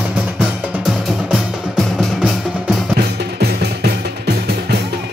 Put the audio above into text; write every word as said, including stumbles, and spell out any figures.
(no speech)